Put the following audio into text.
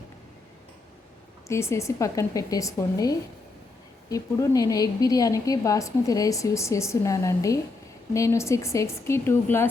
తీసేసి పక్కన పెట్టేసుకోండి. ఇప్పుడు నేను ఎగ్ బిర్యానీకి బాస్మతి రైస్ యూస్ చేస్తున్నానండి. నేను 6 ఎగ్స్కి 2 గ్లాస్.